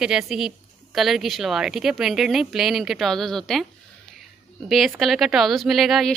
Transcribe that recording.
के जैसी ही कलर की शलवार है, ठीक है, प्रिंटेड नहीं, प्लेन इनके ट्राउज़र्स होते हैं। बेस कलर का ट्राउज़र्स मिलेगा। ये।